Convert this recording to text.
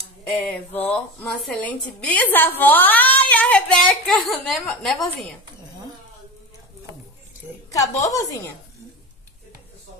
Vó, uma excelente bisavó. Ai, a Rebeca, né, vozinha? Uhum. Acabou, vozinha?